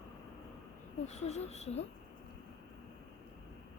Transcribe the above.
없어졌어?